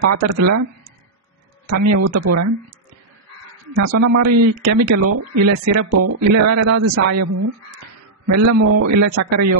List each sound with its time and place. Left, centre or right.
0.0 s speech: right
1.7 s speech: right
3.7 s speech: right